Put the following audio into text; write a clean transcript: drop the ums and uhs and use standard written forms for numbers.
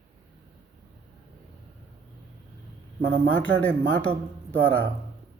మనం మాట్లాడే మాట ద్వారా.